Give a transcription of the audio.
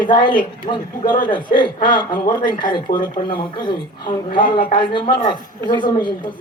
जायले. मग तू गरोदर शे. हा. आणि वरदान खारे पोरे पण मग कसं होईल? हा. खाल्ला ताळणे मरस. जसं म्हणशील तसं.